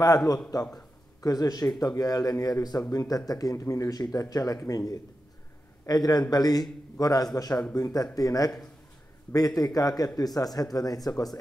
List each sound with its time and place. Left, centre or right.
0.7 s a man's voice: left
3.9 s a man's voice: left
5.9 s a man's voice: left